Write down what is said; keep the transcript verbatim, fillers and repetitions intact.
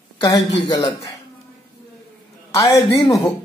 कहें कि गलत है। आए दिन हो।